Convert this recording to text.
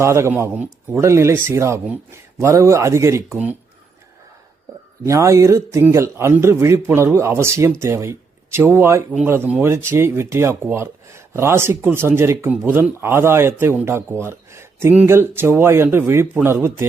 சாதகமாகும். உடல்நிலை சீராகும். வரவு அதிகரிக்கும். ஞாயிறு திங்கள் அன்று விழிப்புணர்வு அவசியம் தேவை. செவ்வாய் உங்களது முயற்சியை வெற்றியாக்குவார். ராசிக்குள் சஞ்சரிக்கும் புதன் ஆதாயத்தை உண்டாக்குவார். திங்கள் செவ்வாய் அன்று விழிப்புணர்வு தேவை.